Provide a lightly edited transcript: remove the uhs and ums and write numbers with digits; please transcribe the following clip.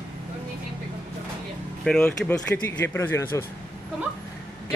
Con mi gente, con mi familia. Pero es que vos, ¿qué profesional sos? ¿Cómo?